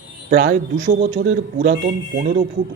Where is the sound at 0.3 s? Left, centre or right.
Right.